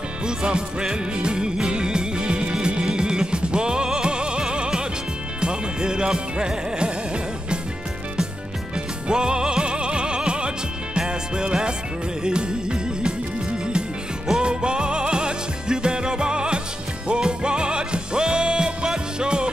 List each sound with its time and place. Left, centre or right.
0.4 s music: centre
9.0 s music: centre